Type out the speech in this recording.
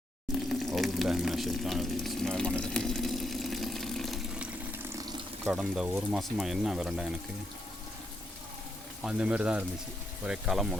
அவுதுபில்லாஹி மினஷ் ஷைத்தானிர் ரஜீம். பிஸ்மில்லாஹிர் ரஹ்மானிர் ரஹீம். கடந்த ஒரு மாதமாக என்ன வேலைண்டா எனக்கு அந்த மாதிரி தான் இருந்துச்சு. ஒரே களை.